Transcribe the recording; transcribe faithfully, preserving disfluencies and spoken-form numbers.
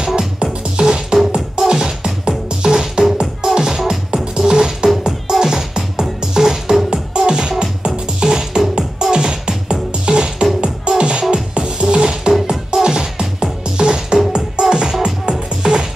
(no speech)